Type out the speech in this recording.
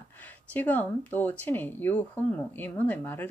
지금 또 친히 유흥무 이문의 말을.